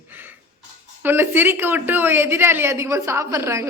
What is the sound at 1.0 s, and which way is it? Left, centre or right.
Speech, centre.